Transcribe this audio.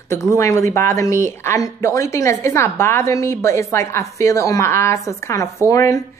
The glue ain't really bothering me. The only thing that's, it's not bothering me, but it's like I feel it on my eyes, so it's kind of foreign.